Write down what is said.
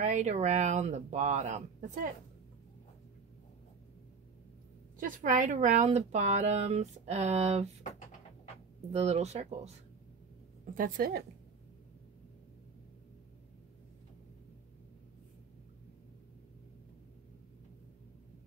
Right around the bottom. That's it. Just right around the bottoms of the little circles. That's it.